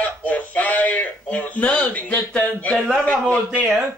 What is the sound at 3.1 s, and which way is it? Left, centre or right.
Speech, left.